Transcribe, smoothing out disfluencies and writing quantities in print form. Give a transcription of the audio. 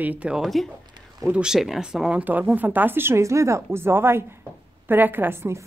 Vidite ovdje, oduševljena sam ovom torbom, fantastično izgleda uz ovaj prekrasni.